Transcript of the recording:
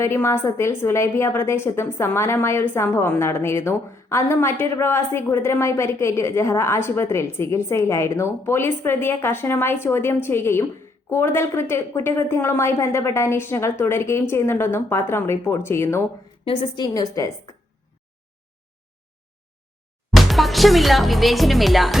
ഫെബ്രുവരി മാസത്തിൽ സുലൈബിയ പ്രദേശത്തും സമാനമായ ഒരു സംഭവം നടന്നിരുന്നു. അന്ന് മറ്റൊരു പ്രവാസി ഗുരുതരമായി പരിക്കേറ്റ് ജഹ്റ ആശുപത്രിയിൽ ചികിത്സയിലായിരുന്നു. പോലീസ് പ്രതിയെ കർശനമായി ചോദ്യം ചെയ്യുകയും കൂടുതൽ കുറ്റകൃത്യങ്ങളുമായി ബന്ധപ്പെട്ട അന്വേഷണങ്ങൾ തുടരുകയും ചെയ്യുന്നുണ്ടെന്നും പത്രം റിപ്പോർട്ട് ചെയ്യുന്നു. News 16 news desk. പക്ഷമില്ല, വിവേചനമില്ല.